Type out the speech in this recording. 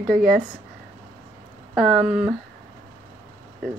Yes.